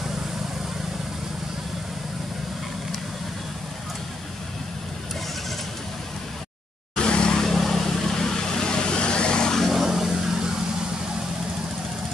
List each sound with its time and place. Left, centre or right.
7.0 s vehicle: left
7.3 s vehicle: centre
9.7 s vehicle: centre